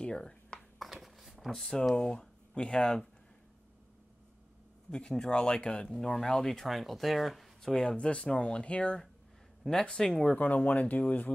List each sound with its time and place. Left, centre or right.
0.0 s a sound: centre
0.8 s a sound: centre
1.5 s speech: centre
4.9 s speech: centre
5.9 s speech: centre
7.7 s speech: centre
10.3 s speech: left